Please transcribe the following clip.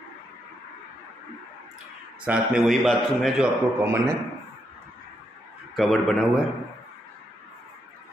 साथ में वही बाथरूम है जो आपको कॉमन है, कवर्ड बना हुआ है।